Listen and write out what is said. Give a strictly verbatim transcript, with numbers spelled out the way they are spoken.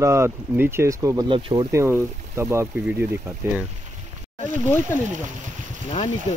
नीचे इसको मतलब छोड़ते हैं, तब आपकी वीडियो दिखाते हैं। गोश्त नहीं निकलना। ना निकल।